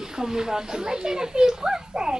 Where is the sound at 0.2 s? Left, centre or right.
Centre.